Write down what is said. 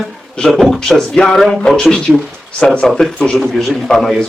Że Bóg przez wiarę oczyścił serca tych, którzy uwierzyli w Pana Jezusa.